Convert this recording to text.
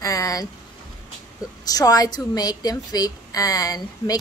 And try to make them fit and make.